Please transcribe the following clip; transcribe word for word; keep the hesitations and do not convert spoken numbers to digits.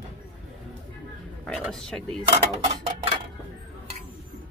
All right, let's check these out.